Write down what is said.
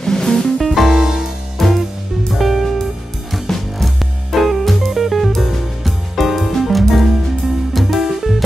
(no speech)